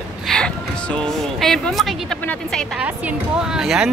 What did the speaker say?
So, Ayan po, makikita po natin sa itaas. Yan po ang Ayan.